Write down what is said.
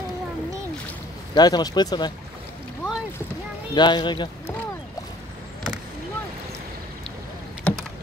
ימין. גיא, אתה משפריץ עליי. גול ימין. גיא, רגע. גול. גול.